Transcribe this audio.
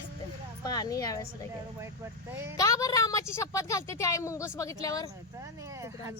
पाणी यावेळेस लगेच. वाईट वाटतंय. का बरं रामाची शपथ घालते ती आई मुंगूस बघितल्यावर? आणि.